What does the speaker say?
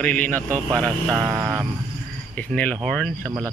Relay na to para sa Snellhorn sa malaki.